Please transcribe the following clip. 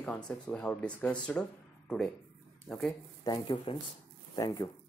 Concepts we have discussed today. Okay, thank you friends, thank you.